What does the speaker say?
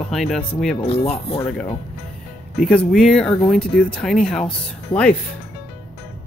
Behind us, and we have a lot more to go because we are going to do the tiny house life.